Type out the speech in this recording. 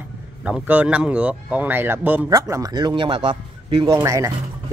Động cơ 5 ngựa, con này là bơm rất là mạnh luôn nha bà con. Riêng con này nè.